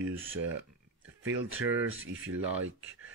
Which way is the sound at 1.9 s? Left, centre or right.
Right.